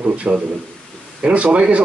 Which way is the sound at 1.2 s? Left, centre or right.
Right.